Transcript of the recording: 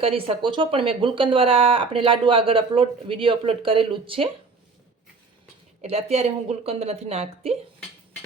કરી શકો છો, પણ મેં ગુલકંદવાળા આપણે લાડુ આગળ વિડીયો અપલોડ કરેલું જ છે, એટલે અત્યારે હું ગુલકંદ નથી નાખતી.